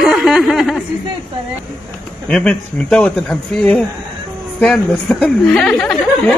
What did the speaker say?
يا بنت من توا تنحب فيه. استنى استنى.